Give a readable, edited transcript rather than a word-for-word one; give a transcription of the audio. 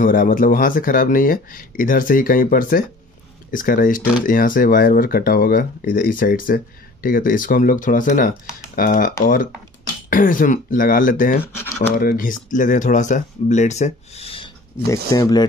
हो रहा है, मतलब वहाँ से ख़राब नहीं है, इधर से ही कहीं पर से इसका रेजिस्टेंस यहाँ से वायर वायर कटा होगा इधर इस साइड से, ठीक है। तो इसको हम लोग थोड़ा सा ना और इसमें लगा लेते हैं और घिस लेते हैं थोड़ा सा ब्लेड से, देखते हैं ब्लेड।